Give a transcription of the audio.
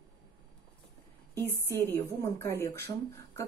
Из серии Woman Collection. Как